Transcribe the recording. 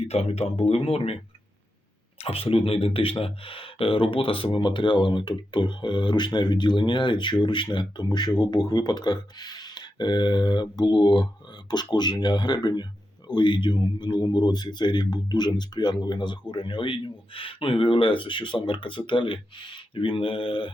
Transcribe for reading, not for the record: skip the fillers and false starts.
І там, і там були в нормі. Абсолютно ідентична робота з цими матеріалами, тобто ручне відділення яєць чи ручне, тому що в обох випадках було пошкодження гребеня оїдіуму в минулому році. Цей рік був дуже несприятливий на захворювання оїдіуму. Ну і виявляється, що сам ркацителі, він